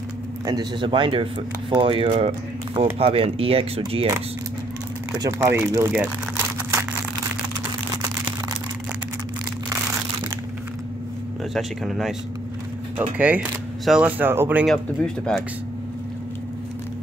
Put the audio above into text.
And this is a binder for probably an EX or GX, which I probably will get. It's actually kind of nice. Okay, so let's start opening up the booster packs.